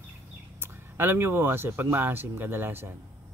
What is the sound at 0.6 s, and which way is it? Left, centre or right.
Speech, right.